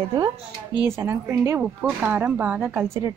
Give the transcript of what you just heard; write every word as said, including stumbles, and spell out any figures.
ఈ శనగపిండి ఉప్పు కారం బాగా కలిసేటట్లు.